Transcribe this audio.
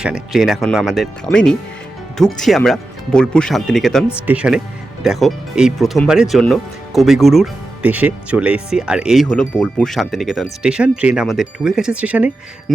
Train এখনও আমাদের থামেনি, ঢুকছি আমরা বোলপুর শান্তিনিকেতন স্টেশনে। দেখো, এই প্রথমবারের জন্য কবিগুরুর দেশে চলে এসেছি। আর এই হলো বোলপুর শান্তিনিকেতন স্টেশন। ট্রেন আমাদের ঢুকে গেছে স্টেশনে।